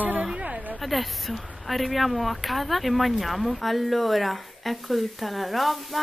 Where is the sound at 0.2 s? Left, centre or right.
Right.